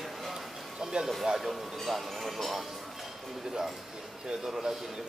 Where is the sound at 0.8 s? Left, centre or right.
Right.